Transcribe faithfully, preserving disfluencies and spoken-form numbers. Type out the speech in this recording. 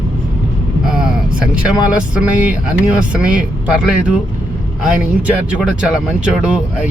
ఆ, సంక్షేమాలు వస్తున్నాయి, అన్నీ వస్తున్నాయి, పర్లేదు. ఆయన ఇన్ఛార్జ్ కూడా చాలా మంచోడు.